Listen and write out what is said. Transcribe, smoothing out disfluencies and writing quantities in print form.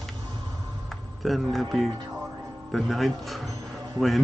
Then it'll be the 9th win.